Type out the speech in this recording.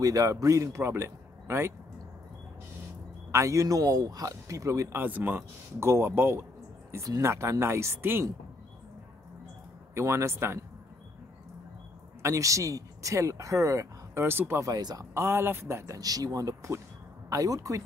With a breathing problem, right? And you know how people with asthma go about. It's not a nice thing. You understand? And if she tell her supervisor all of that and she want to put, I would quit.